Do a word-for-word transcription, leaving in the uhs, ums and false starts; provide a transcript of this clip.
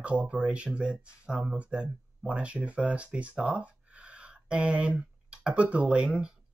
Collaboration with some of the Monash University staff. And I put the link.